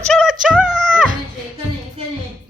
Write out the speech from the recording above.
চলো চলো। এখানে এখানে এখানে।